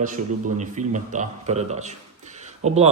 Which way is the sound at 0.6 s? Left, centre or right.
Centre.